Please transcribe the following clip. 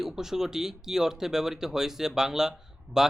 উপসর্গটি কি অর্থে ব্যবহৃত হয়েছে বাংলা?